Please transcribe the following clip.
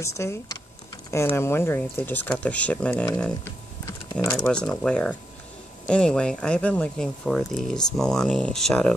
Thursday, and I'm wondering if they just got their shipment in and I wasn't aware. Anyway, I've been looking for these Milani Shadow